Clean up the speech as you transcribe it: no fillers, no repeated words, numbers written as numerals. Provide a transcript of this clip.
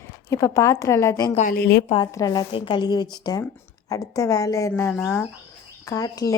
இப்போ பாத்திரம் எல்லாத்தையும் காலையிலேயே பாத்திரம் எல்லாத்தையும் கழுவி வச்சுட்டேன். அடுத்த வேலை என்னென்னா, காட்டில்.